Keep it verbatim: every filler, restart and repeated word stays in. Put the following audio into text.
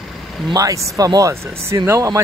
mais famosa, se não a mais